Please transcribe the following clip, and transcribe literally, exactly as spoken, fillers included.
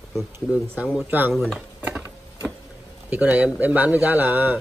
Ừ, gương sáng mô choang luôn này. Thì con này em em bán với giá là.